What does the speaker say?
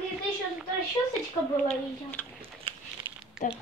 Это еще тут расчесочка была, видел. Так.